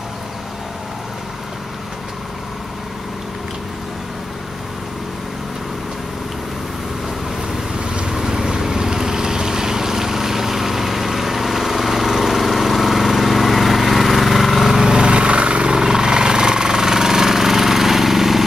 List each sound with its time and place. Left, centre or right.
7.7 s vehicle: right
8.1 s boat: centre
14.8 s vehicle: right
15.7 s jackhammer: right